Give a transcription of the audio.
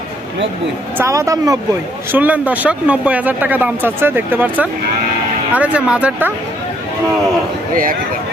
90। চাওয়া দাম 90। শুনলেন দর্শক, 90,000 টাকা দাম চাচ্ছে, দেখতে পাচ্ছেন। আর এই যে মাঝেরটা? ওই একই দাম।